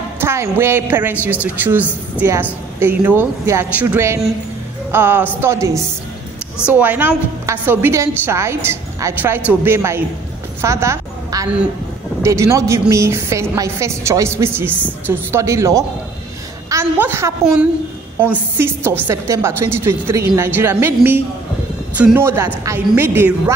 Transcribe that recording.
Time where parents used to choose their children studies. So I now, as an obedient child, I try to obey my father, and they did not give me my first choice, which is to study law. And what happened on 6th of September 2023 in Nigeria made me to know that I made a